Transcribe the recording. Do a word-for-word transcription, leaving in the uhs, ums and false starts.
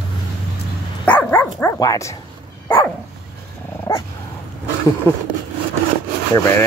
What? Here, baby.